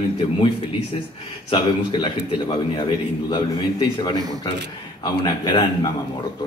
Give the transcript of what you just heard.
Muy felices. Sabemos que la gente la va a venir a ver indudablemente y se van a encontrar a una gran Mama Morton.